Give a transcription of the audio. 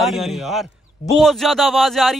रही है यार, बहुत ज्यादा आवाजें आ रही।